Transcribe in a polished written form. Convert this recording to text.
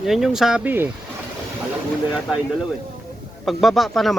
Yan yung sabi eh. Palaguna na tayong dalawa eh. Pagbaba pa naman.